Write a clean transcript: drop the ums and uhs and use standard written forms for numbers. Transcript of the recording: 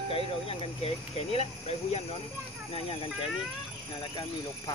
ไก่เราย่างกันแค่นี้แหละไปหูยันเนาะนะย่างกันแค่นี้นะแล้วก็มีลูก